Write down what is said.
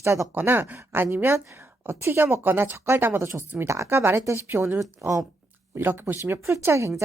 넣거나 아니면 튀겨 먹거나 젓갈 담아도 좋습니다. 아까 말했다시피 오늘 이렇게 보시면 풀채가 굉장히